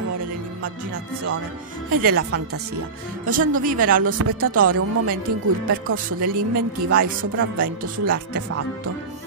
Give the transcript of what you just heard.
Dell'immaginazione e della fantasia, facendo vivere allo spettatore un momento in cui il percorso dell'inventiva ha il sopravvento sull'artefatto.